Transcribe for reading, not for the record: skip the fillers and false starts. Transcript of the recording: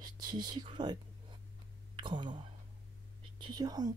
7時ぐらいかな。7時半。